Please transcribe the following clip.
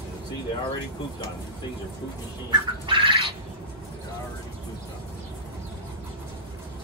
See, they already pooped on it. These things are poop machines. They already pooped on it.